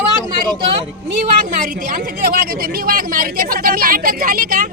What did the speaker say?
वाघ मारितो, मी वाघ मारिते. आमच्या तिथे वाघ येतोय, मी वाघ मारिते. फक्त मी अटक झाली का?